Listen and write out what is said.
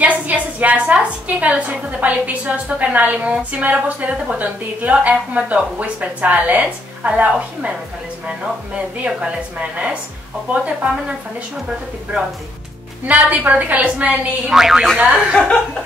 Γεια σας, γεια σας, γεια σας και καλώς ήρθατε πάλι πίσω στο κανάλι μου. Σήμερα, όπως είδατε από τον τίτλο, έχουμε το Whisper Challenge, αλλά όχι με έναν καλεσμένο, με δύο καλεσμένες. Οπότε πάμε να εμφανίσουμε πρώτα την πρώτη. Να την πρώτη καλεσμένη, η Ματίνα.